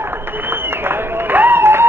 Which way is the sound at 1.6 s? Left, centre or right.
Right.